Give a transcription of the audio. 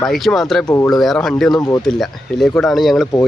Bike മാത്രമേ പോവുള്ളൂ, വേറെ വണ്ടിയൊന്നും പോകത്തില്ല. ഇതിലേക്കൂടാണ് ഞങ്ങൾ.